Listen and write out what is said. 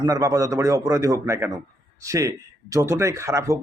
আপনার বাবা যত বড় অপরাধী হোক না কেন, সে যতটাই খারাপ হোক।